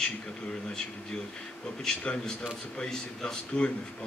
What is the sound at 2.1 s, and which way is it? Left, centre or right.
A man's voice, centre.